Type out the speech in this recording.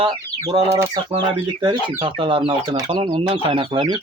Buralara saklanabildikleri için tahtaların altına falan ondan kaynaklanıyor.